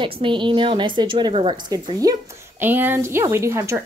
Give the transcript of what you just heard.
Text me, email, message, whatever works good for you. And yeah, we do have